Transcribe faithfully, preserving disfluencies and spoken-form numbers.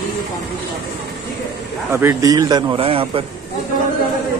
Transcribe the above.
अभी deal done हो रहा है यहाँ पर।